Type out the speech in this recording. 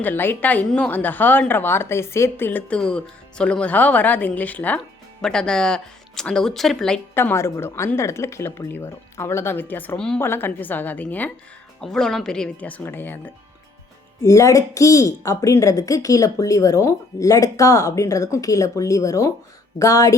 கொஞ்சம் லைட்டாக இன்னும் அந்த ஹன்ற வார்த்தையை சேர்த்து இழுத்து சொல்லும்போது ஹ வராது இங்கிலீஷில், பட் அந்த உச்சரிப்பு லைட்டாக மாறுபடும். அந்த இடத்துல கீழே புள்ளி வரும். அவ்வளோதான் வித்தியாசம். ரொம்பலாம் கன்ஃபியூஸ் ஆகாதீங்க, அவ்வளோலாம் பெரிய வித்தியாசம் கிடையாது. லடுக்கி அப்படின்றதுக்கு கீழே புள்ளி வரும், லடுக்கா அப்படின்றதுக்கும் கீழே புள்ளி வரும். காடி.